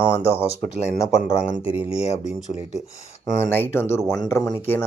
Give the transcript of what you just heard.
வந்து ஹாஸ்பிட்டலில் என்ன பண்ணுறாங்கன்னு தெரியலையே அப்படின்னு சொல்லிட்டு நைட் வந்து ஒரு 1:30 மணிக்கே.